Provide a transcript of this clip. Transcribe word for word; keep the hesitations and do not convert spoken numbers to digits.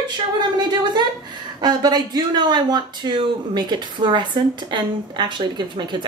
Sure what I'm gonna do with it, uh, but I do know I want to make it fluorescent and actually to give to my kids.